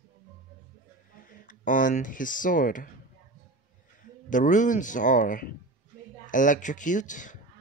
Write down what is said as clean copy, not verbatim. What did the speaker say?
On his sword, the runes are Electrocute,